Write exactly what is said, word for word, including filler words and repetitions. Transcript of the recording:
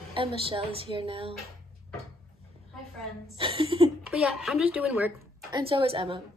And Michelle is here now. Hi, friends. But yeah, I'm just doing work. And so is Emma.